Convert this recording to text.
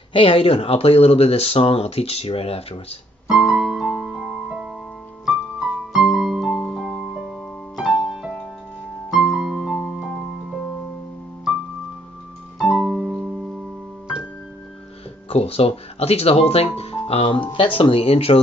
Hey, how you doing? I'll play a little bit of this song. I'll teach it to you right afterwards. Cool. So I'll teach you the whole thing. That's some of the intro.